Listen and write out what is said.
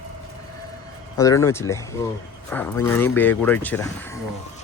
അത് രണ്ടും വെച്ചില്ലേ? അപ്പോൾ ഞാൻ ഈ ബാഗ് കൂടെ അഴിച്ചു തരാം.